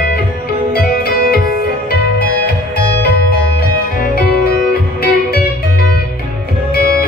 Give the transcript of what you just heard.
(no speech)